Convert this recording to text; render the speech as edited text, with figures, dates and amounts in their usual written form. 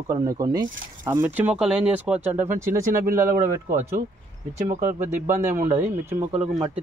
మొక్కలు ఉన్నాయి కొన్ని. ఆ మిర్చి మొక్కలు ఏం చేసుకోవచ్చు అంటే ఫ్రెండ్స్, చిన్న చిన్న బిళ్ళలో కూడా పెట్టుకోవచ్చు. మిర్చి మొక్కలకు పెద్ద ఇబ్బంది ఏమి ఉండదు. మిర్చి మొక్కలకు మట్టి.